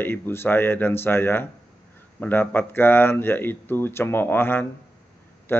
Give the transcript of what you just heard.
Ibu saya dan saya mendapatkan yaitu cemoohan dan.